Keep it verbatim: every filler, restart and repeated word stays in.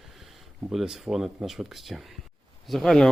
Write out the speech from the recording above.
Буде сифонити на швидкості. Загальна.